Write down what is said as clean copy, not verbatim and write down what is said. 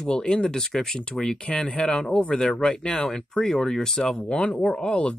In the description to where you can head on over there right now and pre-order yourself one or all of